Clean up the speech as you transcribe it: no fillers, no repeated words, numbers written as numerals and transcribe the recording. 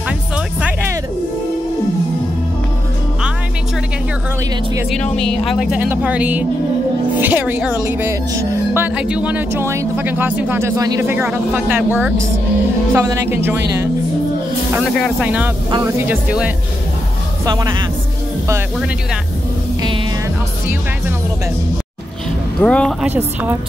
I'm so excited. I made sure to get here early, bitch, because you know me, I like to end the party very early, bitch. But I do want to join the fucking costume contest, so I need to figure out how the fuck that works so then I can join it. I don't know if you got to sign up. I don't know if you just do it. So I want to ask. But we're going to do that. And I'll see you guys in a little bit. Girl, I just talked